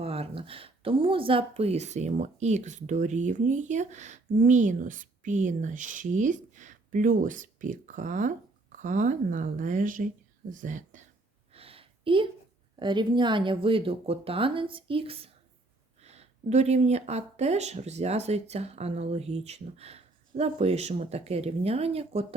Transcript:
Парна. Тому записуємо х дорівнює мінус π на 6 плюс πk, k належить z. І рівняння виду котангенс х дорівнює а теж розв'язується аналогічно. Запишемо таке рівняння.